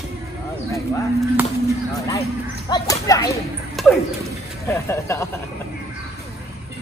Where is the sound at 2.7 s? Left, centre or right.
Centre.